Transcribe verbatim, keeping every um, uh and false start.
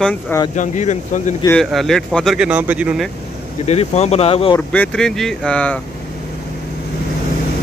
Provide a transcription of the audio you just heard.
Sons, Jahangir and sons, इनके late father के नाम पे जिन्होंने ये डेयरी फार्म बनाया हुआ है और बेहतरीन जी। आ,